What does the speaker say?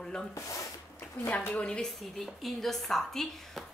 Quindi anche con i vestiti indossati.